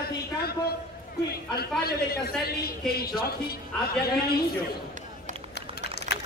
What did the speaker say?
In campo, qui al Palio dei Castelli, che i giochi abbiano inizio.